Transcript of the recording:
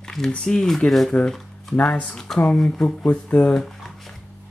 You can see you get like a nice comic book with the